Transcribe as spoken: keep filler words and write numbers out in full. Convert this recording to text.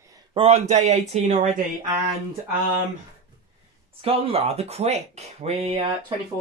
We're on day eighteen already, and um, it's gone rather quick. We uh, twenty-four.